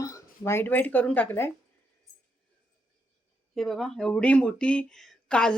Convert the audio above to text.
White white करून टाकलंय. हे बघा, एवढी मोठी काजू.